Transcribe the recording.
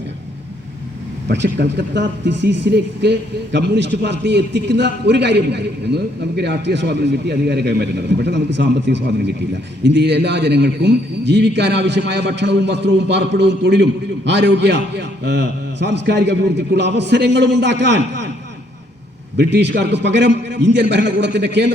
പക്ഷെ കൽക്കത്ത തിസീസിലേക്ക് കമ്മ്യൂണിസ്റ്റ് പാർട്ടിയെ എത്തിക്കുന്ന ഒരു കാര്യമുണ്ട്. ഒന്ന്, നമുക്ക് രാഷ്ട്രീയ സ്വാതന്ത്ര്യം കിട്ടി, അധികാര കൈമാറ്റം നടന്നു. പക്ഷെ നമുക്ക് സാമ്പത്തിക സ്വാതന്ത്ര്യം കിട്ടിയില്ല. ഇന്ത്യയിലെ എല്ലാ ജനങ്ങൾക്കും ജീവിക്കാൻ ആവശ്യമായ ഭക്ഷണവും വസ്ത്രവും പാർപ്പിടവും തൊഴിലും ആരോഗ്യ സാംസ്കാരിക അഭിവൃദ്ധിക്കുള്ള അവസരങ്ങളും ഉണ്ടാക്കാൻ ബ്രിട്ടീഷുകാർക്ക് പകരം ഇന്ത്യൻ ഭരണകൂടത്തിന്റെ കേന്ദ്ര